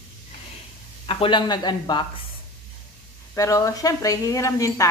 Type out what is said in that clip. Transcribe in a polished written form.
Ako lang nag-unbox. Pero, syempre, hihiram din tayo.